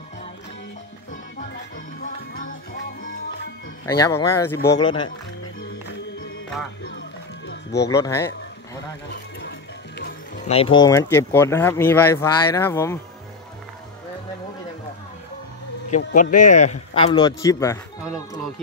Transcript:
ไอ้ยับออกมาสิโบกรถให้ ว่า สิโบกรถให้ โอ้ ได้ ได้ ในโพเหมือนเก็บกดนะครับ มี Wi-Fi นะครับผม เก็บกดเด้อ อัพโหลดคลิปอ่ะ เอาโหลดคลิป